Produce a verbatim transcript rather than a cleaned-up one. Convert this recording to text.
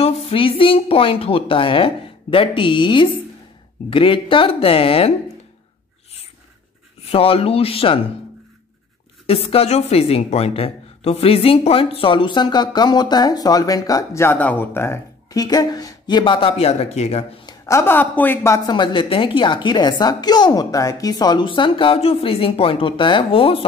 जो freezing point होता है that is greater than solution. इसका जो फ्रीजिंग पॉइंट है, तो freezing point solution का कम होता है, सॉल्वेंट का ज्यादा होता है। ठीक है, ये बात आप याद रखिएगा। अब आपको एक बात समझ लेते हैं कि आखिर ऐसा क्यों होता है कि सॉल्यूशन का जो फ्रीजिंग पॉइंट होता है वो।